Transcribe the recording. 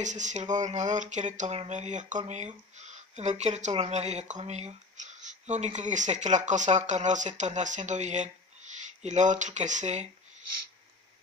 Si el gobernador quiere tomar medidas conmigo o no quiere tomar medidas conmigo. Lo único que sé es que las cosas acá no se están haciendo bien. Y lo otro que sé.